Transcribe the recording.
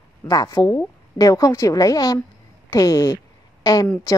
và Phú đều không chịu lấy em, thì em chớ.